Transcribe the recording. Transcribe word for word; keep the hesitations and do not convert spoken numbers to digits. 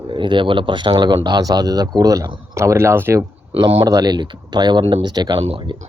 ഇതേപോലെ പ്രശ്നങ്ങളൊക്കെ ഉണ്ടാകാൻ സാധ്യത കൂടുതലാണ്. അവർ ലാസ്റ്റ് നമ്മുടെ തലയിൽ വയ്ക്കും, ഡ്രൈവറിന്റെ മിസ്റ്റേക്കാണെന്ന് പറയും.